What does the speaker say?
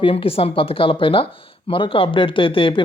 PM Kisan పథకాలపైన మరొక అప్డేట్తో అయితే AP.